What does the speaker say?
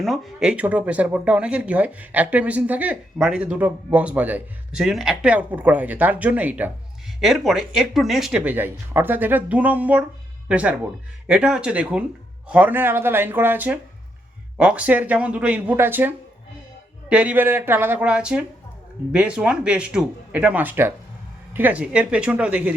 এই ছোটো প্রেসার বোর্ডটা অনেকের কী হয়, একটাই মেশিন থাকে বাড়িতে, দুটো বক্স বাজায়, তো সেই জন্য একটাই আউটপুট করা হয়েছে, তার জন্য এইটা। এরপরে একটু নেক্সট স্টেপে যাই, অর্থাৎ এটা 2 নম্বর প্রেসার বোর্ড। এটা হচ্ছে দেখুন হর্নের আলাদা লাইন করা আছে, অক্সের যেমন দুটো ইনপুট আছে, টেরিবেলের একটা আলাদা করা আছে, বেস 1 বেস 2, এটা মাস্টার, ঠিক আছে। এর পেছনটাও দেখিয়ে।